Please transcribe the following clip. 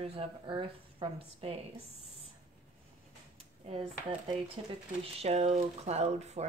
Of Earth from space is that they typically show cloud